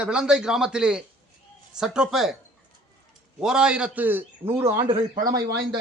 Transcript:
விளந்தை கிராமத்திலே சற்றொப்ப 1100 ஆண்டுகள் பழமை வாய்ந்த.